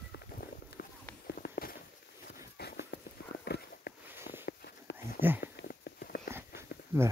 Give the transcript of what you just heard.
Nai de.